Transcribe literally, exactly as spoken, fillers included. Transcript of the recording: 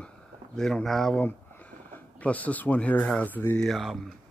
They don't have them. Plus this one here has the um,